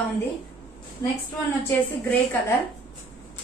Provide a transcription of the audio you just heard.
ఉంది. Next one వచ్చేసి grey colour.